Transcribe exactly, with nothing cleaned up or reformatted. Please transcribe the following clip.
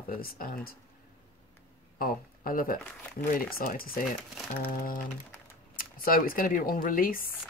And oh, I love it. I'm really excited to see it. Um, so it's gonna be on release.